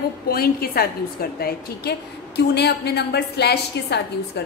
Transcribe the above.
वो पॉइंट के साथ यूज करता है, ठीक है। क्यूने अपने नंबर स्लैश के साथ यूज करता है।